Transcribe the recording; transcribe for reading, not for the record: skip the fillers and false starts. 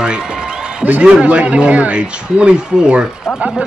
To give Lake Norman a 24.